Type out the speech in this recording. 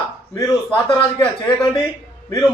మీరు స్వార్థ రాజకీయాలు చేయకండి. మీరు.